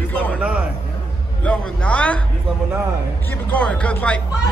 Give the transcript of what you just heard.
Level 9. Level 9? This level 9. Keep it going, cause like.